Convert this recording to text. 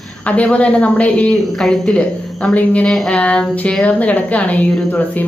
അതേപോലെ തന്നെ നമ്മുടെ ഈ കഴുത്തിൽ നമ്മളിങ്ങനെ ചേർന്ന് കിടക്കുകയാണ് ഈ ഒരു തുളസി.